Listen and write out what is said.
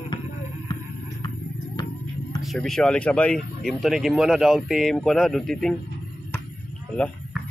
Servisyo Alex Abay. Game to ni game 1 na daog team ko na Don Titing. Ala.